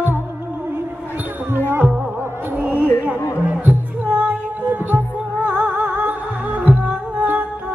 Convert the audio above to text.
หลอกเลียนใช้ภาษา